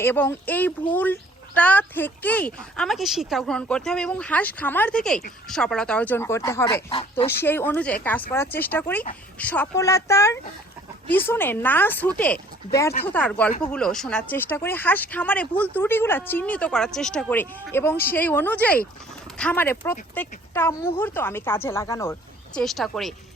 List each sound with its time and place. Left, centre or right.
0.0 s speech: centre
6.9 s speech: left
7.3 s speech: centre